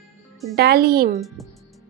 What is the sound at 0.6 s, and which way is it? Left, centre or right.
Speech, right.